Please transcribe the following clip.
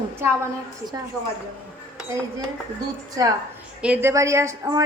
চা বানাচ্ছি সবার জন্য। এই যে দুধ চা, এদের বাড়ি আসলাম।